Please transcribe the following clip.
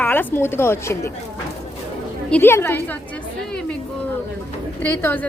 చాలా స్మూత్ గా వచ్చింది. ఇది ఎంత? ప్రైస్ వచ్చేసి మీకు 3000.